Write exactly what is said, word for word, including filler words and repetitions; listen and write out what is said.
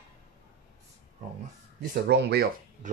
Wrong. This is the wrong way of.